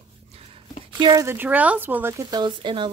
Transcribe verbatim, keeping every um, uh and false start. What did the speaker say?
Here are the drills. We'll look at those in a